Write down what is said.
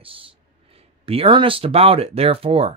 Be earnest about it, therefore.